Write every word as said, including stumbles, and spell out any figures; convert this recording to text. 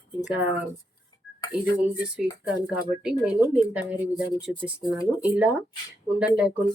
ఇంకా ఇది ఉంది స్వీట్ కార్న్ కాబట్టి నేను దీని తయారీ విధానం చూపిస్తున్నాను. ఇలా ఉండలు లేకుండా.